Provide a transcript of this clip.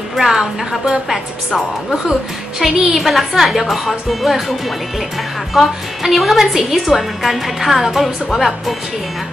Brown นะคะเบอร์ 82 ก็คือใช้ดีเป็นลักษณะเดียวกับ Cosluxe เลยคือหัวเล็กๆนะคะ ก็อันนี้มันก็เป็นสีที่สวยเหมือนกันแพททาแล้วก็รู้สึกว่าแบบโอเคนะ